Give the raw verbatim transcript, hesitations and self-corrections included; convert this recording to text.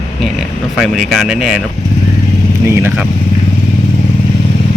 เนี่ยเนี่ยรถไฟอเมริกาแน่ๆนะ นี่นะครับ